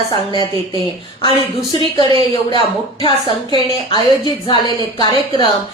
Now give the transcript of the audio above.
सांगण्यात येते आणि दुसरीकडे एवढ्या मोठ्या संख्येने आयोजित झालेले कार्यक्रम.